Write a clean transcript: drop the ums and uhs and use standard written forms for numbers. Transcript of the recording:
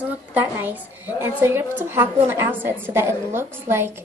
Doesn't look that nice. And so you're going to put some hot glue on the outside so that it looks like